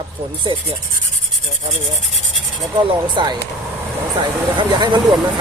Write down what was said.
ขนเสร็จเนี่ย นะครับอย่างเงี้ย แล้วก็ลองใส่ ดูนะครับ อย่าให้มันหลวมนะ